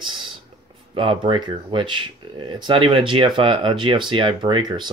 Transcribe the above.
breaker, which it's not even a GFCI breaker.